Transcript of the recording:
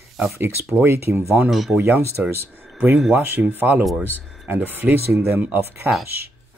of exploiting vulnerable youngsters, brainwashing followers, and fleecing them of cash.